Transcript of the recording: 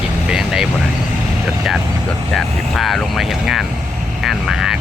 กินเป็นยังไงบ่นะจดจัดจดจัดสิพาลงมาเฮ็ดงาน งานมหา